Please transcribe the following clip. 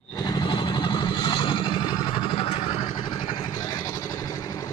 (no speech)